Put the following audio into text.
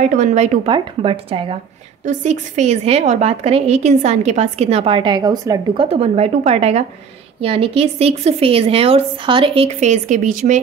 1/2 part but जाएगा। तो 6 phase हैं और बात करें एक इंसान के पास कितना पार्ट आएगा उस लड्डू का, तो 1/2 पार्ट आएगा। यानी कि 6 फेज़ हैं और हर एक फेज़ के बीच में।